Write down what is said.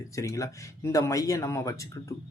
சரிங்களா? இந்த மையை நம்ம வச்சுக்கிட்டு.